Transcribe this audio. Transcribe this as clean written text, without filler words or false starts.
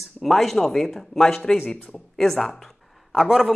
mais 90 mais 3y. Exato. Agora vamos